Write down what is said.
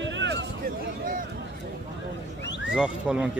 Zohid polvon.